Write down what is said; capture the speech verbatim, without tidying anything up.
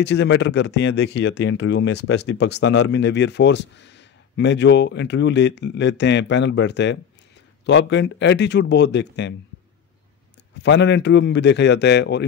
चीज़ें मैटर करती हैं, देखी जाती हैं इंटरव्यू में, specially Pakistan Army, Navy, Air Force में जो इंटरव्यू ले लेते हैं, पैनल बैठते हैं, तो आपका एटीट्यूड बहुत देखते हैं। फाइनल इंटरव्यू में भी देखा जाता है और।